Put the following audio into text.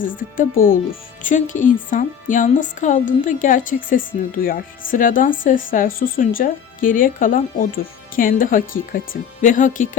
Sessizlikte boğulur. Çünkü insan yalnız kaldığında gerçek sesini duyar. Sıradan sesler susunca geriye kalan odur. Kendi hakikatin. Ve hakikat.